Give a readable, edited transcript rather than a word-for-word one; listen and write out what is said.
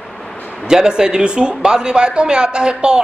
Jealous यजलिसु, बाज़ रिवायतों में आता है।